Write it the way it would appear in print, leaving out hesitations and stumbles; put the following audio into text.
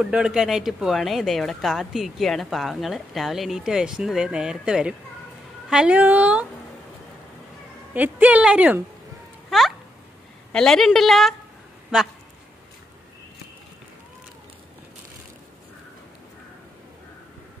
Food കൊടുക്കാനായിട്ട് പോവാണേ. ഇതേ ഇവിടെ കാത്തിരിക്കുകയാണ് പാവങ്ങൾ. രാവിലെ എണീറ്റ് വിശന്നത് നേരത്തെ വരും. ഹലോ, എത്തി എല്ലാവരും? ആ, എല്ലാവരും ഉണ്ടല്ലോ, വാ.